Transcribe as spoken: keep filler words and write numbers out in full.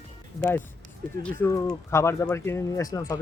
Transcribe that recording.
Guys, কিছু কিছু খাবার দাবার কিনে নিয়ে আসলাম।